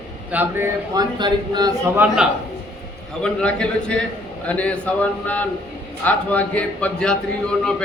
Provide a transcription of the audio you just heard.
તો આપણે 5 તારીખના સવારના હવન રાખેલો છે અને સવારના 8 વાગે પદયાત્રીઓનો.